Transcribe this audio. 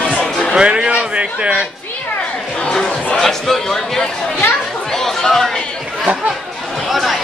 Way to go, Victor. I spilled your beer? Yeah. Oh, sorry.